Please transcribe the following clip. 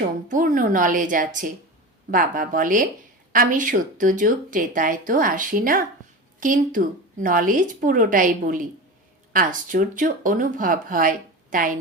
সম্পূর্ণ নলেজ আছে। বাবা বলেন, আমি সত্যযুগ ত্রেতায় তো আসি না, কিন্তু নলেজ পুরোটাই বলি। আশ্চর্য অনুভব হয়, তাই।